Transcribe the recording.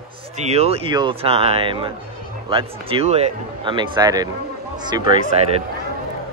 Steel eel time. Let's do it. I'm excited. Super excited.